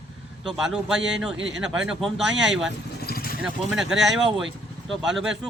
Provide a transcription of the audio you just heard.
તો બાલુભાઈ એના ભાઈનો ફોર્મ તો અહીંયા આવ્યા, એના ફોર્મ એના ઘરે આવ્યા હોય તો બાલુભાઈ શું?